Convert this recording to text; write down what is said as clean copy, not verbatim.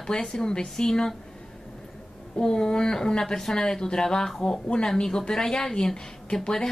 Puede ser un vecino, una persona de tu trabajo, un amigo, pero hay alguien que puedes